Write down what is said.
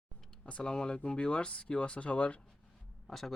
আসসালামু আলাইকুম ভিউয়ার্স, কি অবস্থা সবার? আশা করি।